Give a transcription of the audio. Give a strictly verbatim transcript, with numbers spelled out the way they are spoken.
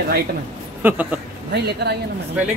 Right में भाई लेकर आइए ना मैडम।